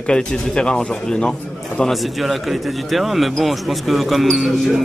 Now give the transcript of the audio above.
Qualité du terrain aujourd'hui, non? À ton avis? C'est dû à la qualité du terrain, mais bon, je pense que comme